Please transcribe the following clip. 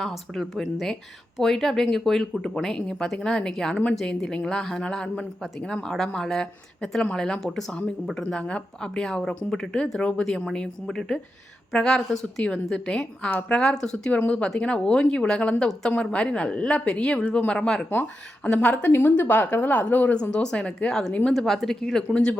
Hospital போயிருந்தேன். போயிட்டு அப்படியே இங்கே கோயில் கூப்பிட்டு போனேன். இங்கே பார்த்தீங்கன்னா இன்றைக்கி அனுமன் ஜெயந்தி இல்லைங்களா, அதனால் அனுமனுக்கு பார்த்தீங்கன்னா வடை மாலை, வெத்தலை மாலையெல்லாம் போட்டு சாமி கும்பிட்டுருந்தாங்க. அப்படியே அவரை கும்பிட்டுட்டு திரௌபதி அம்மனையும் கும்பிட்டுட்டு பிரகாரத்தை சுற்றி வந்துட்டேன். பிரகாரத்தை சுற்றி வரும்போது பார்த்திங்கன்னா ஓங்கி உலகளந்த உத்தமர் மாதிரி நல்லா பெரிய வில்வ மரமாக இருக்கும். அந்த மரத்தை நிமிர்ந்து பார்க்குறதுல அதில் ஒரு சந்தோஷம் எனக்கு. அதை நிமிர்ந்து பார்த்துட்டு கீழே குனிஞ்சு.